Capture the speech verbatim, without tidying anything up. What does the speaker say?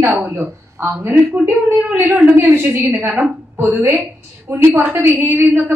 ഉണ്ടാവുമല്ലോ. അങ്ങനെ ഒരു കുട്ടി ഉണ്ണിയുടെ ഉള്ളിലുണ്ടെന്ന് ഞാൻ വിശ്വസിക്കുന്നത്. കാരണം പൊതുവെ ഉണ്ണി പുറത്ത് ബിഹേവ് ചെയ്യുന്നൊക്കെ.